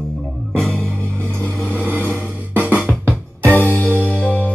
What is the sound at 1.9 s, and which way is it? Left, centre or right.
Music, right.